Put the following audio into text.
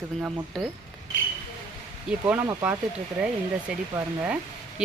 இருக்குதுங்க மொட்டு. இப்போது நம்ம பார்த்துட்ருக்கிற இந்த செடி பாருங்கள்.